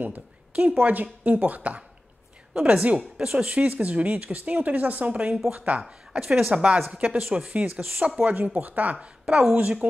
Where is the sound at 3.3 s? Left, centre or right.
Centre.